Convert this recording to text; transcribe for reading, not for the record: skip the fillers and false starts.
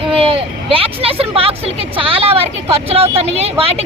Vaccination బాక్సులకి చాలా వరకు ఖర్చులు అవుతున్నాయి. వాటికి.